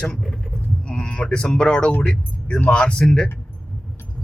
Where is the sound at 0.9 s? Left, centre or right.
Left.